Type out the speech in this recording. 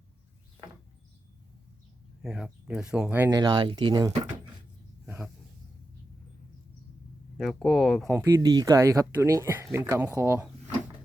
นี่ครับ เดี๋ยวส่งให้ในไลน์อีกทีหนึ่ง นะครับ แล้วก็ของพี่ดีไกลครับตัวนี้เป็นกำคอ